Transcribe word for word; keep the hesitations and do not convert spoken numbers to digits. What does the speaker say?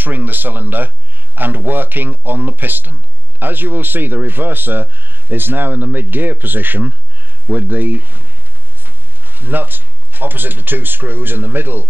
The cylinder and working on the piston. As you will see, the reverser is now in the mid-gear position with the nut opposite the two screws in the middle.